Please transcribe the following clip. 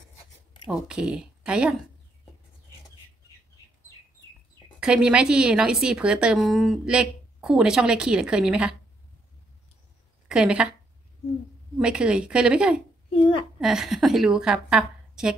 โอเคใกล้ยัง เคยมีไหมที่น้องอิซี่เผลอเติมเลขคู่ในช่องเลขคี่เนี่ยเคยมีไหมคะ เคยไหมคะ ไม่เคย เคยหรือไม่เคย ไม่รู้อะ ไม่รู้ครับอ่ะเช็ค